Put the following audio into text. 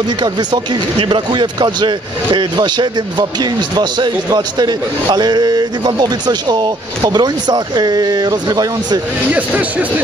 Zawodnikach wysokich nie brakuje w kadrze 2,7, 2,5, 2,6, 2,4, ale niech pan powie coś o obrońcach rozgrywających. Jest też.